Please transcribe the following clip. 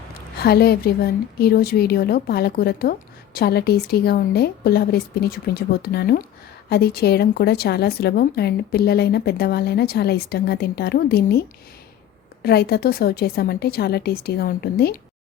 Hello everyone, ఈరోజు వీడియోలో పాలకూరతో చాలా టేస్టీగా ఉండే పులావ్ రెసిపీని చూపించబోతున్నాను. అది చేయడం కూడా చాలా సులభం అండ్ పిల్లలైనా పెద్దవాళ్ళైనా చాలా ఇష్టంగా తింటారు. దీన్ని రైతాతో సర్వ్ చేసామంటే చాలా టేస్టీగా ఉంటుంది.